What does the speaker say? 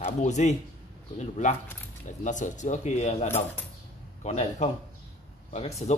Tháo buji cũng như lục lăng để chúng ta sửa chữa khi ra đồng có vấn đề không và cách sử dụng.